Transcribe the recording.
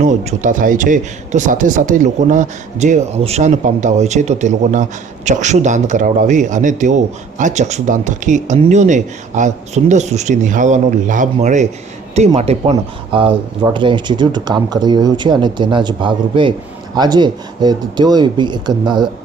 જોતા થાય છે, તો સાથે સાથે લોકોના જે અવસાન પામતા હોય છે તો તે લોકોના ચક્ષુદાન કરાવડાવી અને તેઓ આ ચક્ષુદાન થકી અન્યોને આ સુંદર સૃષ્ટિ નિહાળવાનો લાભ મળે તે માટે પણ આ રોટરી ઇન્સ્ટિટ્યૂટ કામ કરી રહ્યું છે. અને તેના જ ભાગરૂપે આજે તેઓએ બી એક.